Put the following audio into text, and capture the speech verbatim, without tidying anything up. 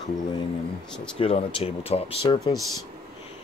Cooling, and so it's good on a tabletop surface.